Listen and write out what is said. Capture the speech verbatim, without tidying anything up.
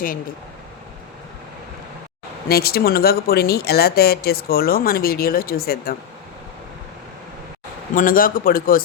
చేయండి. నెక్స్ట్ మునగాకు పొడిని ఎలా తయారు చేసుకోవాలో మన వీడియోలో చూసేద్దాం. మునగాకు పొడి కోసం.